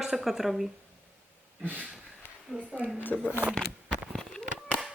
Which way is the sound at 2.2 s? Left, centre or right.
Left.